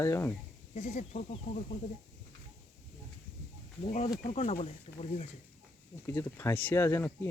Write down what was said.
যাবে না। ফোন কর, ফোন কর, ফোন করে মঙ্গলবার ফোন কর না, বলে একটা বড় আছে। কিছু তো ফাঁসিয়ে আছে না কি?